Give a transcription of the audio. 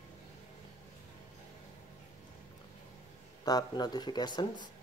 Tap notifications.